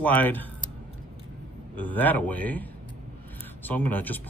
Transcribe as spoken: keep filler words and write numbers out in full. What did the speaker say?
Slide that away. So I'm gonna just